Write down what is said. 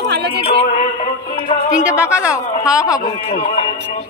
ভালো দেখে তিনটে পাকা দাও, খাওয়া খাবো।